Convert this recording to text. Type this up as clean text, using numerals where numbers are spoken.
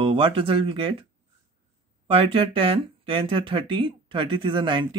So what result we get? 5 3 10, 10 3 30, 30 3 is 90.